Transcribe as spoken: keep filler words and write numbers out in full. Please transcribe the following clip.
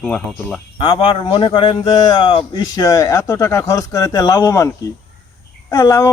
রহমতুল্লাহ। আবার মনে করেন যে আহ, ইস, এত টাকা খরচ করে তে লাভবান কি? লাভ।